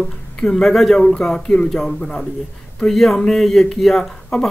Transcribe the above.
Mega joule का kilo joule बना लिए। तो ये हमने ये किया। अब।